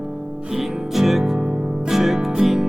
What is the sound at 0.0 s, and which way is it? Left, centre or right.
Music, centre.